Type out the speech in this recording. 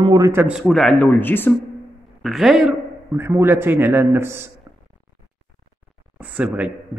المورثة المسؤولة عن لون الجسم غير محمولتين على نفس الصبغي.